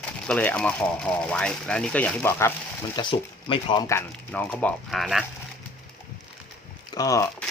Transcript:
ก็เลยเอามาห่อห่อไว้ แล้วนี่ก็อย่างที่บอกครับ มันจะสุกไม่พร้อมกัน น้องเขาบอกมานะ ก็